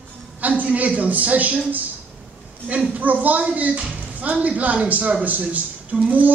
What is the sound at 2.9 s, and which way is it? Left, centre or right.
A man's voice, right.